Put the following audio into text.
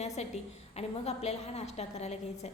आणि मग आपल्याला हा नाश्ता करायला घ्यायचा आहे.